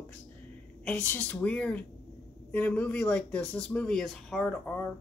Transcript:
And it's just weird. In a movie like this, this movie is hard R.